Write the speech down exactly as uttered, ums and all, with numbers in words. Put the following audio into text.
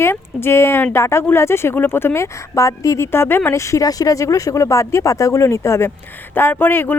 যে ডাঁটাগুলো আছে সেগুলো প্রথমে বাদ দিয়ে দিতে হবে, মানে শিরা শিরা যেগুলো সেগুলো বাদ দিয়ে পাতাগুলো নিতে হবে। তারপরে এগুলো।